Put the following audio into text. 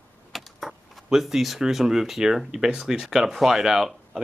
With the screws removed here, you basically got to pry it out.